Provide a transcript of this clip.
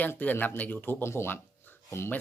จ้งเตือนครับใน YouTube ของผมครับผมไม่